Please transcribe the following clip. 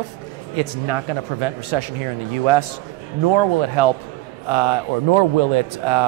It's not going to prevent recession here in the U.S., nor will it help, or nor will it